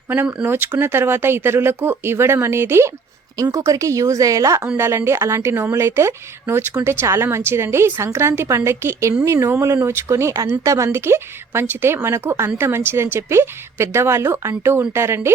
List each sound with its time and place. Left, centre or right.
0.1 s a woman's voice: right
3.5 s speech: right
4.8 s a woman's voice: right